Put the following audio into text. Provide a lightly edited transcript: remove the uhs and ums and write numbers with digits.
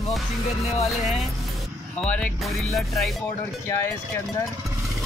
Unboxing करने वाले हैं हमारे गोरिल्ला ट्राइपॉड और क्या है इसके अंदर।